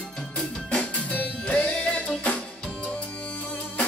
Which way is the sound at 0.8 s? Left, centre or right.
Left.